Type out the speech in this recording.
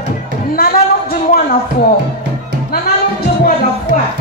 Nananom gye mu anafoɔ, nananom gye mu adafoɔ a.